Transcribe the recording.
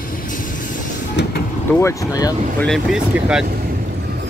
Точно, я Олімпійський.